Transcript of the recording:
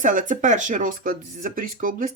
Це перший розклад з Запорізької області.